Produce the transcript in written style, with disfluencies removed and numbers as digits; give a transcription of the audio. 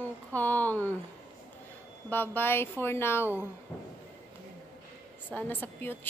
Kong. Bye-bye for now. Sana sa future.